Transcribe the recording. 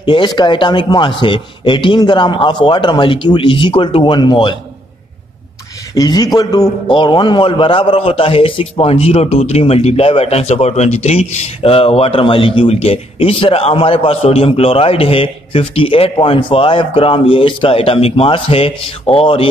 ये इसका atomic mass है। 18 gram of water molecule is equal to 1 mole is equal to, और 1 मोल बराबर होता है 6.023 multiply by 10 power 23 water molecule के। इस तरह हमारे पास सोडियम क्लोराइड है 58.5 ग्राम, ये इसका एटॉमिक मास है और ये।